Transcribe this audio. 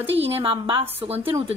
Proteine ma basso contenuto.